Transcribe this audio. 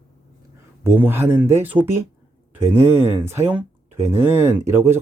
뭐뭐 하는데 소비되는, 사용되는 이라고 해석.